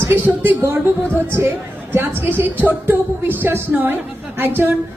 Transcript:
আজকে সত্যি গর্ববোধ হচ্ছে যে আজকে সেই ছোট্ট অপু বিশ্বাস নয়, একজন।